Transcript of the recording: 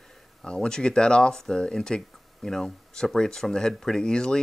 Once you get that off, the intake, you know, separates from the head pretty easily.